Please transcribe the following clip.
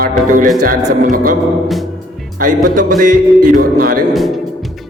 Part 2-ലെ chance നമ്മൾ നോക്കാം. 59 24.